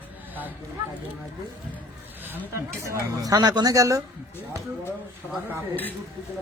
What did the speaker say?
ছানা কোনে গেল?